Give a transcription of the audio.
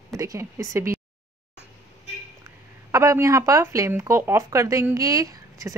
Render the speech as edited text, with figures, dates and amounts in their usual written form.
देखिए इससे भी। अब हम यहाँ पर फ्लेम को ऑफ कर देंगे, अच्छे से।